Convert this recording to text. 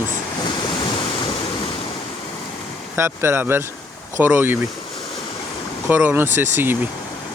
Hep beraber koro gibi. Koronun sesi gibi.